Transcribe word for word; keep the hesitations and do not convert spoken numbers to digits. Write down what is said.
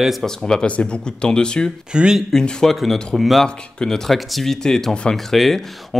l'aise parce qu'on va passer beaucoup de temps dessus. Puis, une fois que notre marque, que notre activité est enfin créée, on